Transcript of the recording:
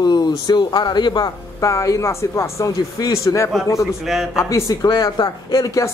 O seu Arariba tá aí numa situação difícil, né? Por conta a bicicleta. Ele quer